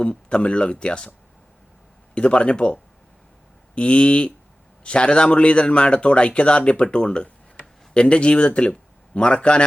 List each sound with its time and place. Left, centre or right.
0.0 s a man's voice: left
2.1 s a man's voice: left
3.8 s a man's voice: left